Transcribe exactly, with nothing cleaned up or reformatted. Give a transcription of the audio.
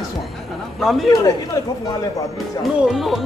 This one. Na me o. You know they come from one level, abi? No, no.